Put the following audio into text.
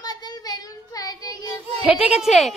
ফেটে গেছে।